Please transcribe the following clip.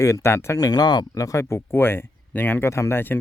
อื่นตัดสักหนึ่งรอบแล้วค่อยปลูกกล้วย อย่างนั้นก็ทำได้เช่น